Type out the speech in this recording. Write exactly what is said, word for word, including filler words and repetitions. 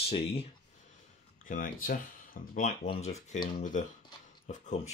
C connector, and the black ones have came with a have come.